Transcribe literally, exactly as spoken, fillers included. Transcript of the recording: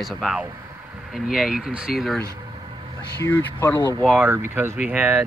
About. And yeah, you can see there's a huge puddle of water because we had